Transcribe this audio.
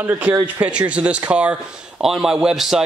Undercarriage pictures of this car on my website.